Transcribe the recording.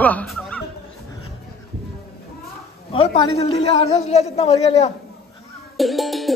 और पानी जल्दी लिया, हर्षद लिया, जितना भर गया लिया।